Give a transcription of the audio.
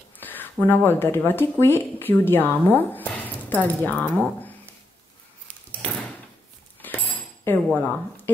Una volta arrivati qui, chiudiamo, tagliamo e voilà.